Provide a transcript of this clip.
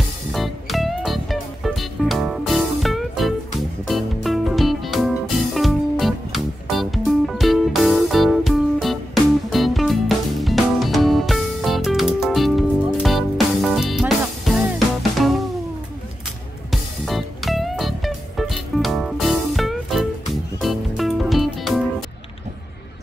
Malakas. Oh.